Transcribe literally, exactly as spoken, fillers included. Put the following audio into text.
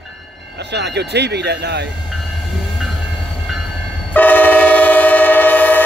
That sounds like your T V that night.